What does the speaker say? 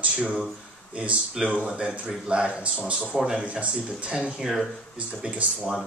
2 is blue, and then 3 black, and so on and so forth. And you can see the 10 here is the biggest one.